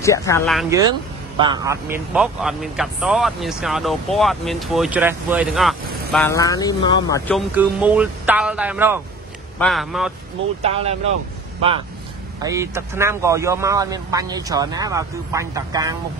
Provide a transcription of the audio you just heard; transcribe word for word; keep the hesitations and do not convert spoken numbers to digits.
ជាក់ថាឡានយើងបាទអត់មានបុកអត់មានកាត់តអត់មានស្ងោដូរពណ៌អត់មានធ្វើច្រេះធ្វើអីទាំងអស់បាទឡាននេះមកមកជុំគឺមូលតាល់តែម្ដងបាទមកមូលតាល់តែម្ដងបាទហើយទឹកថ្នាំក៏យកមកអត់មានបាញ់អីច្រើនណាបាទគឺបាញ់តាកាងមុខ។